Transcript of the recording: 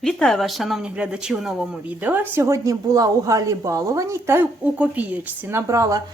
Вітаю вас, шановні глядачі, у новому відео. Сьогодні була у Галі Балуваній та й у Копієчці. Набрала